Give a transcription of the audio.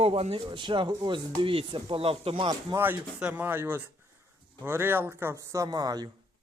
Ще ось дивіться, полуавтомат маю, все маю, ось горелка, все маю.